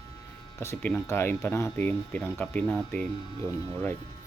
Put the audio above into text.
Kasi pinangkain pa natin, pinangkape natin, yun, alright.